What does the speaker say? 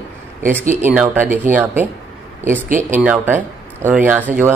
इसकी in out है, देखिए यहाँ पे इसकी इन आउट है और यहाँ से जो है।